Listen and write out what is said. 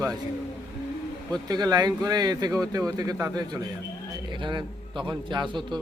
ছিল, প্রত্যেকে লাইন করে এ থেকে ওতে, ও থেকে তাতে চলে যাবে। এখানে তখন চাষ হতো।